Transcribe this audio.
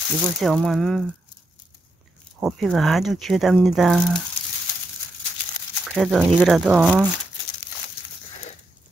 이곳에 오면 호피가 아주 귀하답니다. 그래도 이거라도.